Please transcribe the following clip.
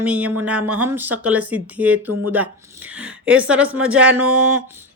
યમુનામહમ સકલ સિદ્ધિ હેતુ મુદા. એ સરસ મજાનો.